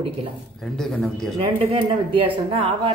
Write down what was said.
குடிக்கலாம். ரெண்டுக்கும் என்ன வித்தியாசம்? ரெண்டுக்கும் என்ன வித்தியாசம்னா, ஆவார.